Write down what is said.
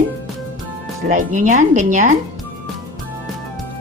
Slide nyo yan, ganyan.